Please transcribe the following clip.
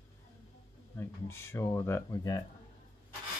Making sure that we get